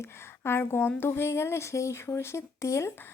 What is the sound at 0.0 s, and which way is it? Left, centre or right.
Speech, left.